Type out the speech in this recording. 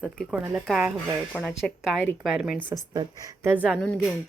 की कोणाला काय हवं आहे, कोणाचे काय रिक्वायरमेंट्स असतात, त्या जाणून घेऊन.